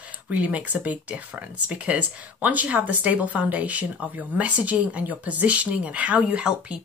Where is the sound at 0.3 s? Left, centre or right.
Right.